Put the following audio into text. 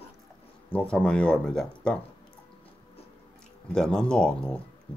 Vad kan man göra med detta? Denna nano.